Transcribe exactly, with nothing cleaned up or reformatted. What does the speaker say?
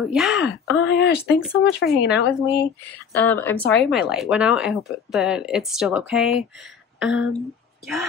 Yeah. Oh my gosh. Thanks so much for hanging out with me. Um, I'm sorry my light went out. I hope that it's still okay. Um, yeah.